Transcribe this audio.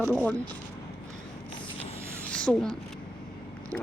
ทุกคน สุ่ม